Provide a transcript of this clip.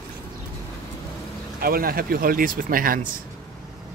I will now help you hold these with my hands.